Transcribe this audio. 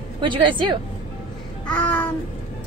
What'd you guys do?